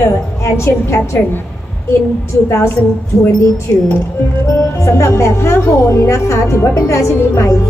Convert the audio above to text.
Ancient pattern in 2022 สำหรับแบบผ้าโฮนี้นะคะ ถือว่าเป็นราชินีใหม่